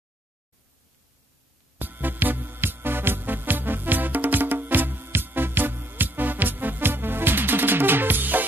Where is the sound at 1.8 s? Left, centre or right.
Right.